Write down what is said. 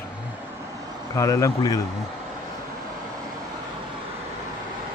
காலெல்லாம் குளிக்கிறது.